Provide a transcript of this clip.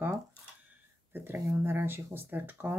Wytrę ją na razie chusteczką.